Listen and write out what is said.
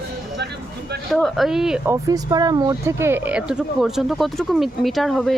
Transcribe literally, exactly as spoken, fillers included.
তো এই অফিস পাড়ার মোড় থেকে এতটুকু পর্যন্ত কতটুকু মি- মিটার হবে?